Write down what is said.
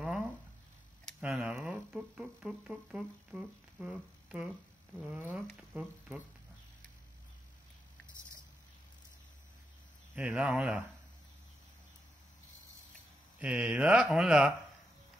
En avant, hop, hop, hop, hop, hop, hop, hop, hop, hop, hop, hop. Et là, on l'a. Et là, on l'a.